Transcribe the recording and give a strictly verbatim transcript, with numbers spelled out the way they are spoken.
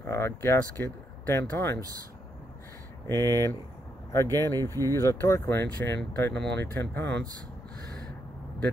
uh, gasket ten times. And again, if you use a torque wrench and tighten them only ten pounds, the